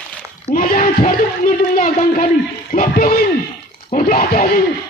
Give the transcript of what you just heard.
ང་ཞ་ཆར་གདུགས་ཉི་གདུགས་ལ་གང་ཁ་ནི་སློབ་ཕྲུག་ཡིན། རྡོ་ཏོག་ཡིན།